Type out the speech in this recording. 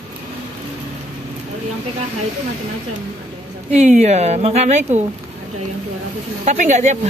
Kalau yang PKH itu macam-macam, ada yang 1 Iya, makanya itu. Ada yang 250. Tapi nggak tiap.